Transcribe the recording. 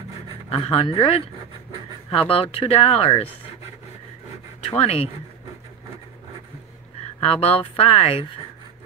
100? How about $2? 20. How about 5?